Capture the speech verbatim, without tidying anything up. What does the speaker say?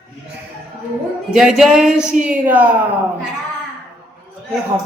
Jai Jai Shriram.